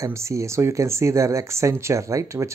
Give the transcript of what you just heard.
MCA. So you can see there Accenture, right, which